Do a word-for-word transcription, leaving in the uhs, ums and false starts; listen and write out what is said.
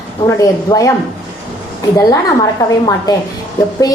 உன்னுடைய துவயம், இதெல்லாம் நான் மறக்கவே மாட்டேன் எப்பயும்.